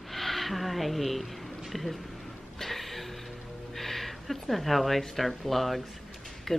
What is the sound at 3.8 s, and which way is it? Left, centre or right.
Speech, centre.